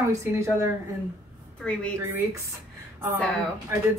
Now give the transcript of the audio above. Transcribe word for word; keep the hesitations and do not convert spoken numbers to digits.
We've seen each other in Three weeks. Three weeks. Um, So. I did.